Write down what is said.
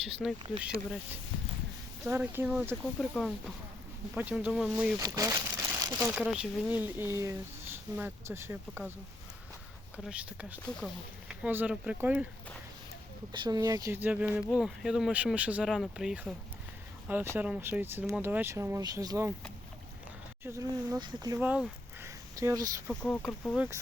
Чесник плюс чебрець. Зараз кинули таку прикормку. Потім, думаю, мою покажу. Ну там, коротше, ваніль і мед, те, що я показував. Коротше, така штука. Озеро прикольне. Поки що ніяких дзьобів не було. Я думаю, що ми ще зарано приїхали. Але все одно, що відсидимо до вечора, може, щось зловимо. Ще, друзі, в нас не клювало, то я вже спакував карповик.